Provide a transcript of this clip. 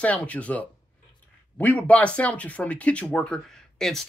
Sandwiches up. We would buy sandwiches from the kitchen worker and